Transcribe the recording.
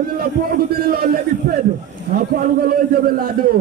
La Bor ku dhil lɔ Lake State. Akɔn ke looi Jebel Lado.